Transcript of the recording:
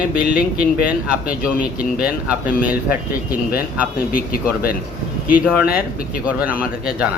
Building কিনবেন, আপনি জমি কিনবেন, আপনি মিল ফ্যাক্টরি কিনবেন, আপনি বিক্রি করবেন, কী ধরনের বিক্রি করবেন আমাদেরকে জানান।